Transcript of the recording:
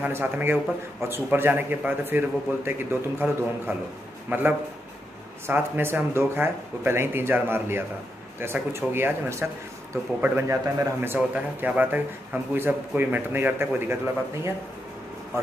खाने साथ में गए ऊपर, और ऊपर जाने के बाद फिर वो बोलते हैं कि दो तुम खा लो, दो हम खा लो, मतलब साथ में से हम दो खाए, वो पहले ही 3-4 मार लिया था। तो ऐसा कुछ हो गया आज मेरे साथ। तो पोपट बन जाता है मेरा, हमेशा होता है, क्या बात है, हमको ये सब कोई मैटर नहीं करता, कोई दिक्कत वाला बात नहीं है। और।